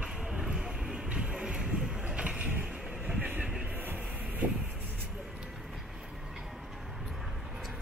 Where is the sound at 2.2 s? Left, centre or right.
Right.